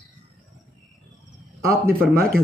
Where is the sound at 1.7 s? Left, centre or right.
Right.